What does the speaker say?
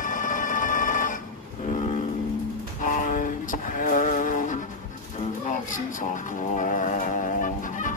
Time to hell, the Nazis are gone.